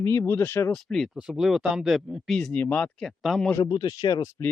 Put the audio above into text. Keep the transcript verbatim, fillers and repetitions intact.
Буде ще розплід, особливо там, де пізні матки, там може бути ще розплід.